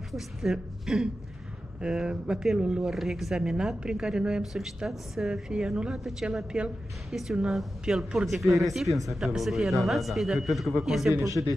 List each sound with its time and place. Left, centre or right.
0.1 s speech: centre
8.3 s speech: centre
11.4 s speech: centre